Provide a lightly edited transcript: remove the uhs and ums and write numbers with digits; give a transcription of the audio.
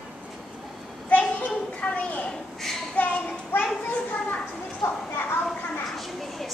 Then him coming in. Then when they come up to the top there, I'll come out.